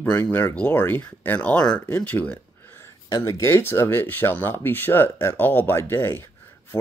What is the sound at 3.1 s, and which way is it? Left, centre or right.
Speech, left.